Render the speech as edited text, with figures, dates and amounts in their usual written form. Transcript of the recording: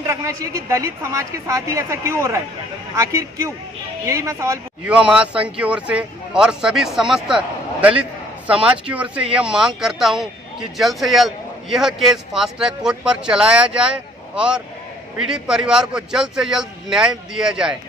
रखना चाहिए कि दलित समाज के साथ ही ऐसा क्यों हो रहा है, आखिर क्यों, यही मैं सवाल। युवा महासंघ की ओर से और सभी समस्त दलित समाज की ओर से यह मांग करता हूं कि जल्द से जल्द यह case fast track court पर चलाया जाए और पीड़ित परिवार को जल्द से जल्द न्याय दिया जाए।